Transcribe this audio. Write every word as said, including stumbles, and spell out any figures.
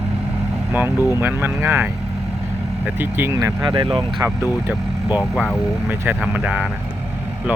มองดูเหมือนมันง่าย แต่ที่จริงนะถ้าได้ลองขับดูจะบอกว่าโอ้ไม่ใช่ธรรมดานะ